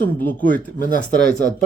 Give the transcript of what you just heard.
Блокують, мене стараються.